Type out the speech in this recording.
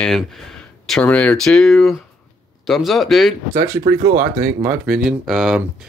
And Terminator 2, thumbs up, dude. It's actually pretty cool, I think, in my opinion.